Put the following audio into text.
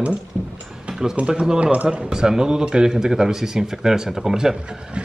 ¿No? Que los contagios no van a bajar. O sea, no dudo que haya gente que tal vez sí se infecte en el centro comercial.